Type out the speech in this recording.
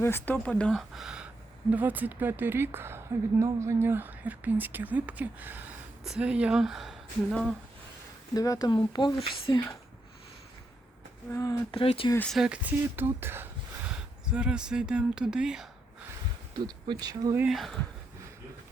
Листопада, 25 рік, відновлення Ірпінські липки. Це я на дев'ятому поверсі третьої секції. Тут зараз зайдемо туди. Тут почали.